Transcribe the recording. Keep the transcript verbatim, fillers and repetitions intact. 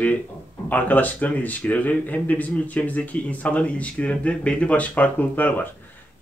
Arkadaşlıkların ilişkileri hem de bizim ülkemizdeki insanların ilişkilerinde belli başlı farklılıklar var.